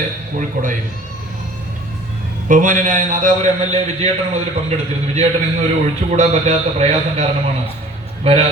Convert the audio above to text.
കോഴിക്കോടായിരുന്നു. ബഹുമാന്യനായ നാദാപുരം MLA വിജയേട്ടനും അതിൽ പങ്കെടുത്തിരുന്നു. വിജയേട്ടൻ ഇന്നൊരു ഒഴിച്ചുകൂടാൻ പറ്റാത്ത പ്രയാസം കാരണമാണ് വരാതെ.